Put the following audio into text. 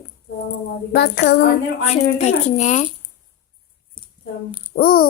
Tamam, hadi görüşürüz. Bakalım şunun pekine. Tamam. Oo.